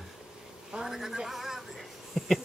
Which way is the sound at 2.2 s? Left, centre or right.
Centre.